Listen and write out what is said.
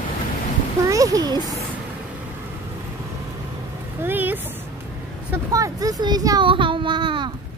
Please, please support 支持一下我好吗？